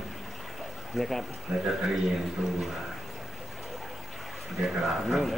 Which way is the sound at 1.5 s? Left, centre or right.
Centre.